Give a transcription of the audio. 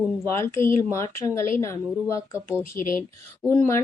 உன் வாழ்க்கையில் மாற்றங்களை நான் உருவாக்கப் போகிறேன். உன்